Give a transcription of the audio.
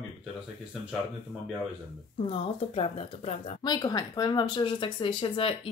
Bo teraz jak jestem czarny, to mam białe zęby. No, to prawda, to prawda. Moi kochani, powiem wam szczerze, że tak sobie siedzę.